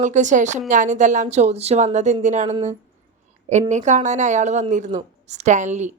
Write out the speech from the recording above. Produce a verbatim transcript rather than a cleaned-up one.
ശേഷം ഞാനിതെല്ലാം ചോദിച്ചു വന്നതെന്തിനാണെന്ന്. എന്നെ കാണാൻ അയാൾ വന്നിരുന്നു, സ്റ്റാൻലി.